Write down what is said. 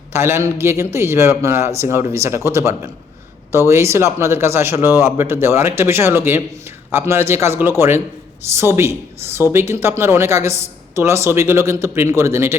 Thailand গিয়ে কিন্তু ইজিভাবে আপনারা সিঙ্গাপুরের ভিসাটা করতে পারবেন। তো এই ছিল আপনাদের কাছে আসলে আপডেটটা দেওয়ার। আরেকটা বিষয় হলো গিয়ে আপনারা যে কাজগুলো করেন, ছবি কিন্তু আপনারা অনেক আগে তোলা ছবিগুলো কিন্তু প্রিন্ট করে দেন, এটা।